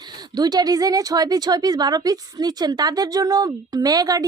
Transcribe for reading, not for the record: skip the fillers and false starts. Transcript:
দুইটা ডিজাইনে 6 piece 6 piece 12 piece নিচ্ছেন, তাদের জন্য মেগা।